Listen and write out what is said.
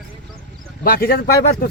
बाकीच्या पाय बाजतो.